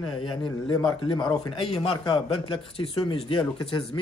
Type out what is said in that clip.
يعني les marques اللي معروفين، اي ماركة بانت لك أختي سوميج ديالو كتهز.